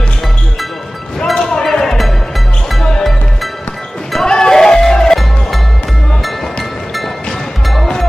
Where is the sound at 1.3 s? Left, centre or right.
Centre.